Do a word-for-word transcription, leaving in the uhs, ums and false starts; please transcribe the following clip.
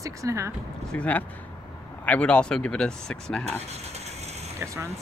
Six and a half. Six and a half? I would also give it a six and a half. Guess runs.